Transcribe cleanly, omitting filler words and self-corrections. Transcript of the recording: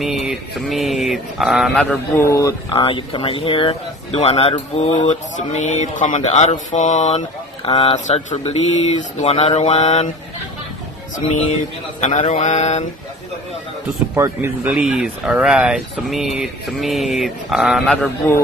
Submit, another vote. You come right here, do another vote, submit, come on the other phone, search for Belize, do another one, submit, another one to support Miss Belize. All right, submit, submit, another vote.